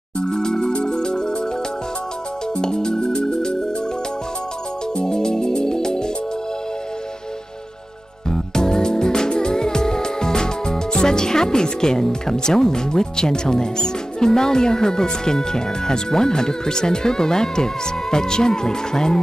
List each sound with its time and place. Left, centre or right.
0.2 s music: left
2.5 s music: left
5.0 s music: left
8.3 s music: left
12.1 s speech: centre